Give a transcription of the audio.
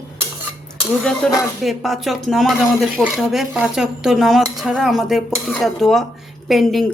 রোজা তো রাখবে, পাঁচ ওয়াক্ত নামাজ আমাদের পড়তে হবে। পাঁচ ওয়াক্ত নামাজ ছাড়া আমাদের প্রতিটা দোয়া পেন্ডিং।